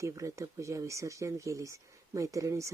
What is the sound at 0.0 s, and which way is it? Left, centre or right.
Speech, right.